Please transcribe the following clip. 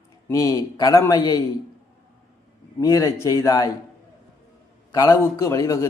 நீ கடமையை மீறச் செய்தாய், களவுக்கு வழிவகு.